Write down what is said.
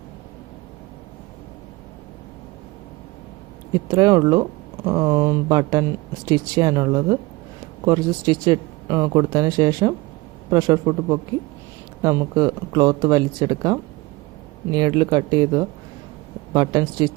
ഇത്രയേ ഉള്ളൂ button stitch ചെയ്യാനുള്ളത്. കുറച്ച് സ്റ്റിച്ച് കൊടുത്തതിന് ശേഷം പ്രഷർ ഫുട്ട് പൊക്കി നമുക്ക് ക്ലോത്ത് വലിച്ചെടുക്കാം. നീഡിൽ കട്ട് ചെയ്ത് ബട്ടൺ സ്റ്റിച്ച്.